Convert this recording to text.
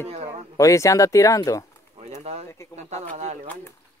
Hoy se anda tirando. Hoy anda tentado a darle baño.